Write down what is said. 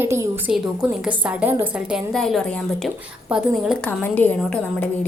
ആയിട്ട് യൂസ് ചെയ്ത് നോക്കൂ, നിങ്ങൾക്ക് സഡൻ റിസൾട്ട് എന്തായാലും അറിയാൻ പറ്റും. അപ്പോൾ അത് നിങ്ങൾ കമൻറ്റ് ചെയ്യണം കേട്ടോ നമ്മുടെ വീഡിയോ.